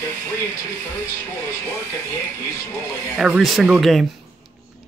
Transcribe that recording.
Every single game.